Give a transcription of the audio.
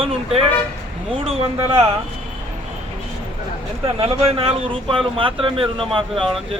ఉంటే 344 రూపాయలు మాత్రమే రుణమాఫీ రావడం జరిగింది.